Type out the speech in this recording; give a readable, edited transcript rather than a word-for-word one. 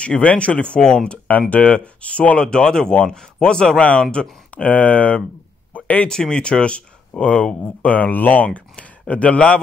Eventually formed and swallowed the other one was around 80 meters long. The lava.